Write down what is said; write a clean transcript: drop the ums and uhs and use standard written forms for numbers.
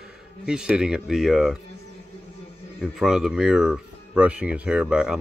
He's sitting at the in front of the mirror, brushing his hair back.